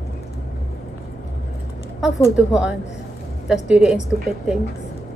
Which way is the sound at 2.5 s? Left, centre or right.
Centre.